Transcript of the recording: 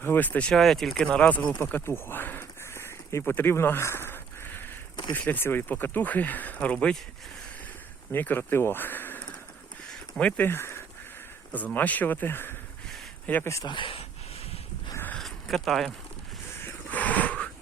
Вистачає тільки на разову покатуху. І потрібно після цієї покатухи робити мікро-ТО. Мити, змащувати. Якось так. Катаємо.